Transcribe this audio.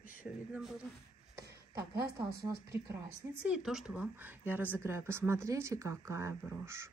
Все видно было. Так, и осталось у нас прекрасница и то, что вам я разыграю. Посмотрите, какая брошь.